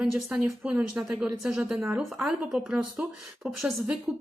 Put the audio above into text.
Będzie w stanie wpłynąć na tego rycerza denarów, albo po prostu poprzez wykupienie.